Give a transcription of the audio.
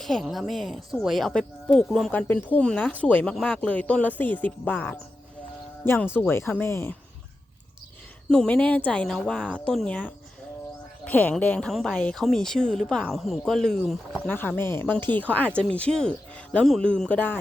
ข็งอะแม่ สวยเอาไปปลูกรวมกันเป็นพุ่มนะ สวยมากๆเลยต้นละ40 บาท อย่างสวยค่ะแม่ หนูไม่แน่ใจนะว่าต้นเนี้ย แผงแดงทั้งใบเขามีชื่อหรือเปล่า หนูก็ลืมนะคะแม่ บางทีเขาอาจจะมีชื่อ แล้วหนูลืมก็ได้